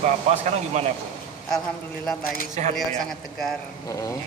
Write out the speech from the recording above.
Bapak sekarang gimana, Bu? Alhamdulillah baik, beliau Sehat, Bu, ya? Sangat tegar.